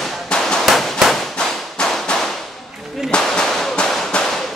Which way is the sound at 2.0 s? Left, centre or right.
Centre.